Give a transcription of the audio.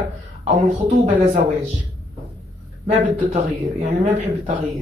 أو من خطوبة لزواج. ما بده تغيير، يعني ما بحب التغيير.